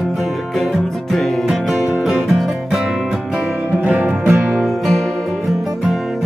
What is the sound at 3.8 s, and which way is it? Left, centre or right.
Music, right.